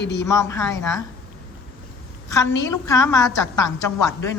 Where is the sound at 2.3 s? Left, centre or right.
Centre.